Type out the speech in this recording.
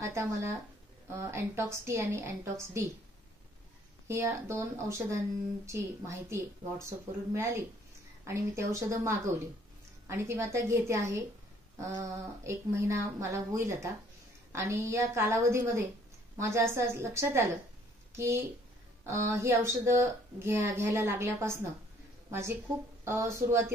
आता मला अँटॉक्स टी आणि अँटॉक्स डी हे या दोन औषधांची माहिती व्हॉट्सअपवरून मिळाली आणि मी ते औषधं मागवली आणि ती मी आता घेते आहे. एक महिना मला होईल आता. आणि या कालावधीमध्ये माझ्या असं लक्षात आलं की ही औषधं घ्यायला लागल्यापासनं माझी खूप सुरुवातीला.